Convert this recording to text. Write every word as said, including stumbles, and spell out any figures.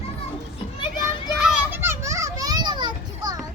Hikmet amca. Böyle bak.